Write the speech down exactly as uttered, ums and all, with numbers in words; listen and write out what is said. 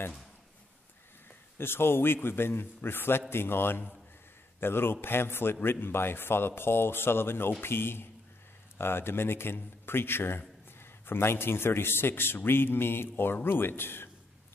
This whole week we've been reflecting on that little pamphlet written by Father Paul Sullivan, O P, uh, Dominican preacher, from nineteen thirty-six, Read Me or Rue It.